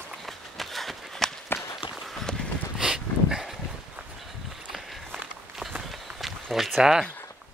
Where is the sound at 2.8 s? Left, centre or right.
Centre.